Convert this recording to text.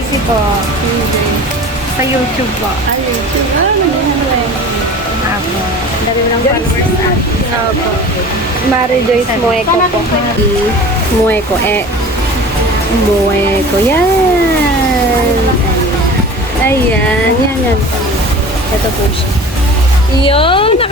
Kasi po, Sa YouTube po. Ah, YouTube. Ah, nandun na. Apo. Ang dami mo ng followers ah. Opo. Mary Joyce Mueco po. Mueco, eh. Mueco. Yan. Ayan, yan, yan. Ito po siya. Yun.